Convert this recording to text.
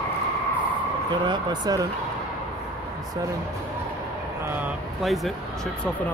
Got out by Saturn. Saturn plays it, chips off another.